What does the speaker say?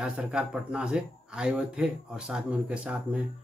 सरकार पटना से आए हुए थे और साथ में उनके साथ में।